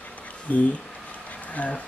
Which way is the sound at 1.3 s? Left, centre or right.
Left.